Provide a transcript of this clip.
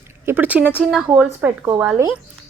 ఇప్పుడు చిన్న చిన్న హోల్స్ పెట్టుకోవాలి.